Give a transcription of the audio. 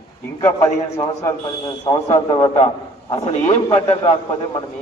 ఇంకా 15 సంవత్సరాలు 15 సంవత్సరాల తర్వాత అసలు ఏం పంటలు రాకపోతే మనం.